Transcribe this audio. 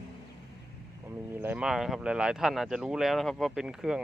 ก็ไม่มีอะไรมากนะครับ หลาย ๆ ท่านอาจจะรู้แล้วนะครับ ว่าเป็นเครื่อง